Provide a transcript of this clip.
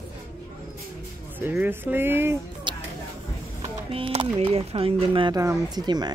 Seriously? Man, maybe I find them at TJ Maxx.